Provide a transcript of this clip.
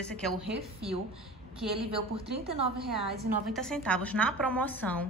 Esse aqui é o refil, que ele veio por R$ 39,90 na promoção.